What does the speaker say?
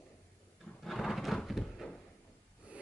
(no speech)